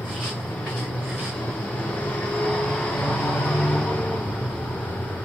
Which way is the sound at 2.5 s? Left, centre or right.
Centre.